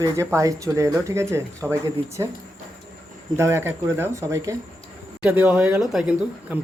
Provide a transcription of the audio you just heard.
এই যে পায়েস চলে এলো, ঠিক আছে, সবাইকে দিচ্ছে, দাও এক এক করে দাও সবাইকে। এটা দেওয়া হয়ে গেল, তাই কিন্তু।